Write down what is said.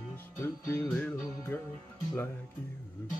Spooky little girl like you.